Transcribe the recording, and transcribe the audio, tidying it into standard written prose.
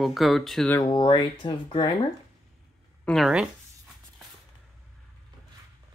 We'll go to the right of Grimer. Alright.